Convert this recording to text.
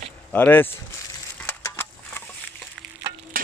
Ares.